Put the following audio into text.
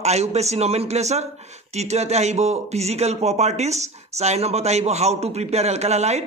IUPAC নমেনক্লেচাৰ, তৃতীয়তে আহিব physical properties, 4 নম্বৰত আহিব how to prepare alkyl halide.